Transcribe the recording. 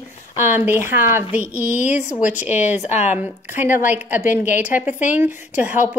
They have the Ease, which is kind of like a Bengay type of thing to help